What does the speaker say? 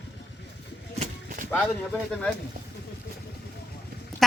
ปลาตัวนี้เอาไปเฮ็ดจังไดนี่?